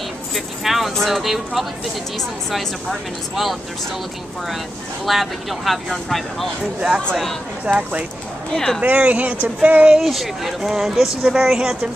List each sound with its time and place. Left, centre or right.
0.3 s speech: centre
5.0 s speech: centre
7.6 s speech: right
8.5 s speech: centre
8.8 s speech: right
9.9 s speech: centre